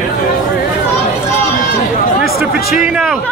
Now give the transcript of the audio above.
Mr. Pacino!